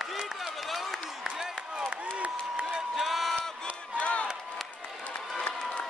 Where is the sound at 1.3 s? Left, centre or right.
Centre.